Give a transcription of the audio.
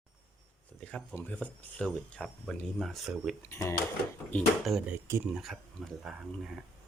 สวัสดีครับ ผมเพชรเซอร์วิสครับ วันนี้มา service แอร์อินเวอร์เตอร์ไดกินนะครับ มาล้างนะฮะ